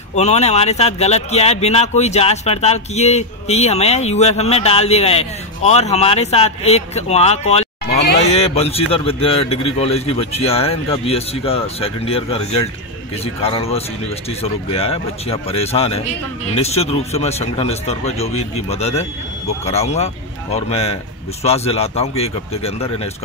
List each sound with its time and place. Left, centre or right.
0.1 s speech: centre